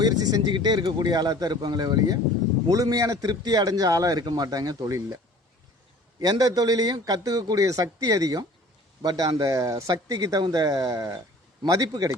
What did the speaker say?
முயற்சி செஞ்சுக்கிட்டே இருக்கக்கூடிய ஆளாக தான் இருப்பாங்களே வழிய முழுமையான திருப்தி அடைஞ்ச ஆளாக இருக்க மாட்டாங்க தொழிலில். எந்த தொழிலையும் கற்றுக்கக்கூடிய சக்தி அதிகம், பட் அந்த சக்திக்கு தகுந்த மதிப்பு கிடைக்கும்.